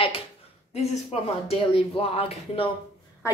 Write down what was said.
This is from my daily vlog, you know. I